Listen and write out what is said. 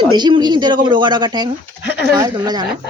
দেশি মুরগি কিন্তু এরকম রোগা রোগা ঠ্যাং হয়, তোমরা জানো।